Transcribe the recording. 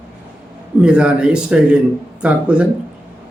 மீதான இஸ்ரேலின் தாக்குதல்.